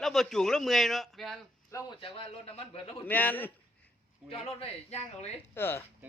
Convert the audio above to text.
เราบ่จูงแล้วเมื่อยเนาะ แม่นเราหูจักว่ารถน้ำมันเบิดเราบ่ แม่น จอดรถไว้ย่างเอาเลย เออ